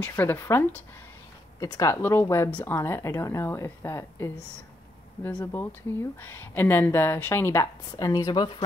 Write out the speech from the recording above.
For the front, it's got little webs on it. I don't know if that is visible to you. And then the shiny bats, and these are both from